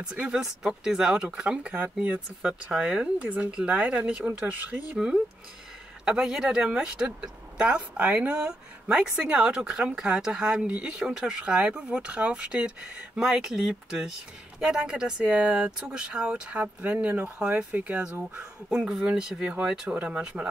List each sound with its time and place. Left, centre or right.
0.0 s speech: centre